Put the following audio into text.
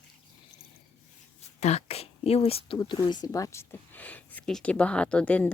Так, і ось тут, друзі, бачите, скільки багато. Один,